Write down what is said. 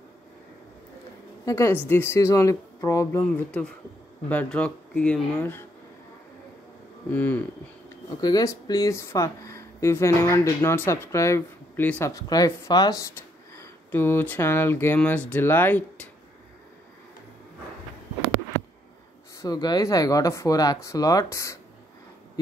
Yeah, guys, this is only problem with the Bedrock Gamer. Okay guys, please, if anyone did not subscribe, please subscribe first to channel Gamers Delight. So guys, I got a 4 axolotls.